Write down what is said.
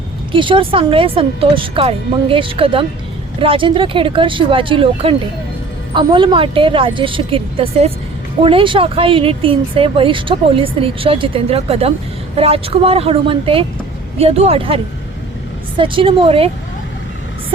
किशोर सांगळे, संतोष काळे, मंगेश कदम, राजेंद्र खेडकर, शिवाजी लोखंडे, अमोल माटे, राजेश गिरी तसेच गुन्हे शाखा युनिट 3चे वरिष्ठ पोलीस निरीक्षक जितेंद्र कदम, राजकुमार हनुमंते, यदू आढारी, सचिन मोरे.